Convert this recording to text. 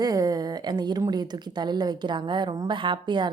அந்த இருமுடியை தூக்கி தலையில் வைக்கிறாங்க. ரொம்ப ஹாப்பியாக.